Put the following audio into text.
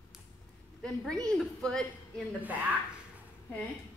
Then bringing the foot in the back, okay?